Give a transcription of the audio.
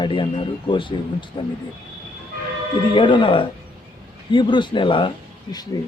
అన్నారు, కోసి ఉంచుతాం. ఇది 7వ నెల, హీబ్రూస్ నెల తిష్రి.